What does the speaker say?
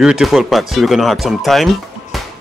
Beautiful pot. So we're gonna add some thyme.